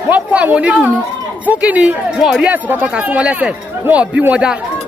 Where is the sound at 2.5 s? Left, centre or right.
Right.